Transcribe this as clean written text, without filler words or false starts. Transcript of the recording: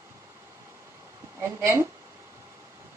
And then.